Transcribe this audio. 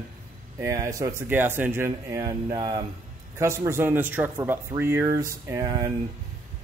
And so it's a gas engine, and customers own this truck for about 3 years, and